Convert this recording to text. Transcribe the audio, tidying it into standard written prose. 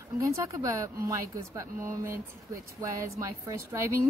I'm going to talk about my goosebump moment, which was my first driving.